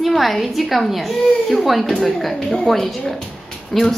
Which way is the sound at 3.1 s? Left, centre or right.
Centre.